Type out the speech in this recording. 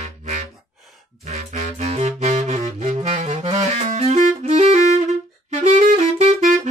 (no speech)